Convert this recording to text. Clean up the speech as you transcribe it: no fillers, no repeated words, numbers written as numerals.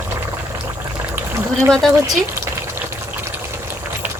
ধনে পাতা কুচি।